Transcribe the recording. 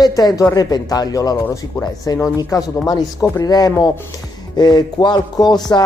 Mettendo a repentaglio la loro sicurezza. In ogni caso domani scopriremo qualcosa.